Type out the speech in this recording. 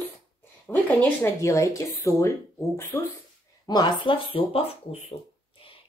Вы, конечно, делаете соль, уксус, масло, все по вкусу.